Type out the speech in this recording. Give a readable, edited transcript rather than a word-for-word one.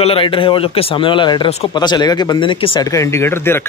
वाला राइडर है और जो आपके सामने वाला राइडर है उसको पता चलेगा कि बंदे ने किस साइड का इंडिकेटर दे रखा।